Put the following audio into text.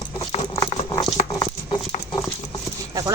এখন।